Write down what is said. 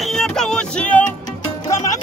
Yẽb ka wʋsɩ yo. Kama.